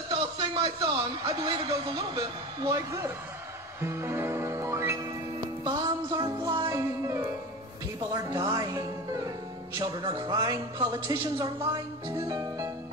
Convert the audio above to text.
I'll sing my song. I believe it goes a little bit like this. Bombs are flying, people are dying, children are crying, politicians are lying too.